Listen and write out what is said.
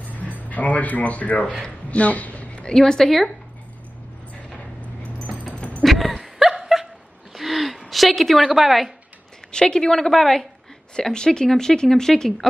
I don't think she wants to go. No. You want to stay here? Shake if you want to go bye-bye. Shake if you want to go bye-bye. Say, I'm shaking, I'm shaking, I'm shaking.